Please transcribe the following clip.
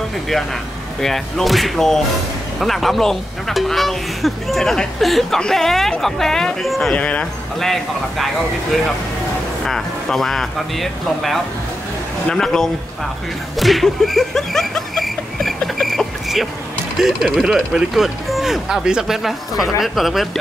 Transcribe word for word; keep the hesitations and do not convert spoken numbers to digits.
หนึ่งเดือนอ่ะ เป็นไง ลงไปสิบโล น้ำหนักปั๊มลง น้ำหนักมาลงใช้ได้ ของแท้ของแท้ อ่ะยังไงนะ ตอนแรกออกกำลังกายก็วิดพื้นครับ อ่ะต่อมา ตอนนี้ลงแล้ว น้ำหนักลง เปล่าพื้น เชียบเห็นไหมด้วย very good อ่ะมีสักเม็ดไหมขอสักเม็ดขอสักเม็ด